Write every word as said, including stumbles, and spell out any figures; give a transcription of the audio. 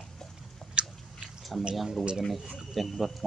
ทำมาย่างลุยกันนี่เจนรถ